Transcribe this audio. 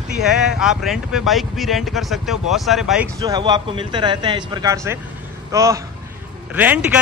है। आप रेंट पे बाइक भी रेंट कर सकते हो, बहुत सारे बाइक्स जो है वो आपको मिलते रहते हैं इस प्रकार से। तो रेंट।